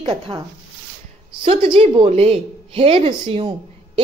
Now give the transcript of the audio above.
कथा। सुत जी बोले, हे ऋषियों,